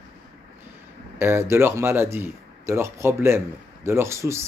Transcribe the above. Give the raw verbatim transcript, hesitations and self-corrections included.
euh, de leur maladie, de leurs problèmes, de leurs soucis.